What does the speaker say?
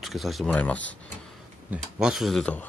つけさせてもらいます。ね、忘れてたわ。